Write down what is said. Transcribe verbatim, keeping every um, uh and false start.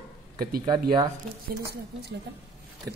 Ketika dia Sini, silakan, silakan.